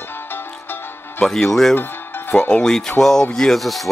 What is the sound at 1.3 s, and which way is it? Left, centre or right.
Speech, centre.